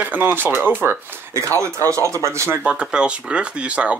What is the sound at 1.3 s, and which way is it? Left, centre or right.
Speech, right.